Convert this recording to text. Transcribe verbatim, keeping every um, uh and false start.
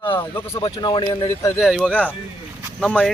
ಲೋಕಸಭಾ ಚುನಾವಣೆ ನಡೀತಾ ಇದೆ. ಇವಾಗ ನಮ್ಮ.